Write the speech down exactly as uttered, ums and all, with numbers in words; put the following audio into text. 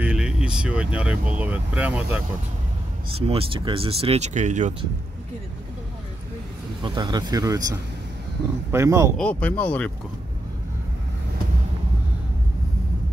И сегодня рыбу ловят. Прямо так вот. С мостика. Здесь речка идет. Фотографируется. Поймал. О, поймал рыбку.